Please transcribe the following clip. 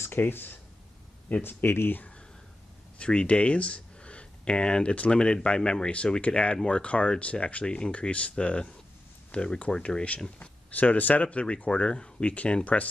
This case, it's 83 days, and it's limited by memory, so we could add more cards to actually increase the record duration. So to set up the recorder, we can press